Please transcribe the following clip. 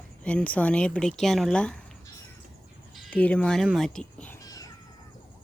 When സോനയെ പിടിക്കാനുള്ള തീരുമാനം മാറ്റി.